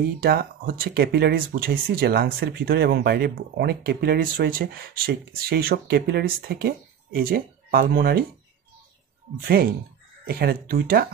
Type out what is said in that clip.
এইটা হচ্ছে ক্যাপিলারিজ বুঝাইছি যে লাংসের ভিতরে এবং বাইরে অনেক ক্যাপিলারিজ রয়েছে, সেই সব ক্যাপিলারিজ থেকে এই যে পালমোনারি ভেইন, এখানে দুইটা।